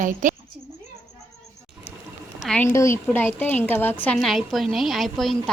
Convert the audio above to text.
అయితే. అండ్ ఇప్పుడైతే ఇంకా వర్క్స్ అన్నీ అయిపోయినాయి. అయిపోయిన.